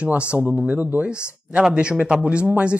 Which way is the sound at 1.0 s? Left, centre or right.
Right.